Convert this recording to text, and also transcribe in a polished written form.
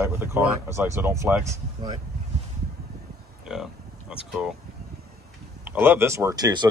With the car. Right. It's like, so don't flex. Right. Yeah, that's cool. I love this work too. So.